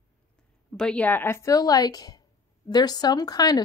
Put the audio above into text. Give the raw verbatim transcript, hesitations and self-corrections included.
But yeah, I feel like there's some kind of